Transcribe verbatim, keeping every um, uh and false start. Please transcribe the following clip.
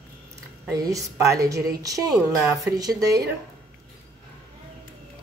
Aí espalha direitinho na frigideira.